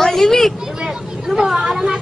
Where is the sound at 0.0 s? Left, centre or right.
Centre.